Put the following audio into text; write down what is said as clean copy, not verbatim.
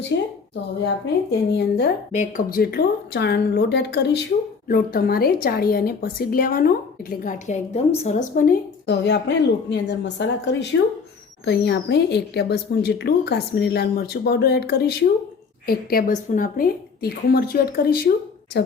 છે. તો હવે આપણે તેની અંદર 2 કપ જેટલો ચણાનો લોટ એડ કરીશું. લોટ તમારે ચાળી અને પછી જ લેવાનો, એટલે ગાંઠિયા એકદમ સરસ બને. તો હવે આપણે લોટની અંદર મસાલા કરીશું. તો અહીંયા આપણે 1 ટેબલ સ્પૂન જેટલું કાશ્મીરી લાલ મરચું પાવડર એડ કરીશું. 1 ટેબલ સ્પૂન આપણે તીખું મરચું એડ કરીશું.